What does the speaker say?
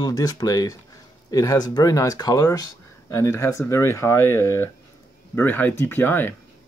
Display. It has very nice colors and it has a very high DPI.